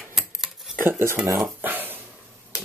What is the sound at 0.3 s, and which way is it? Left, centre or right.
Cutlery, centre.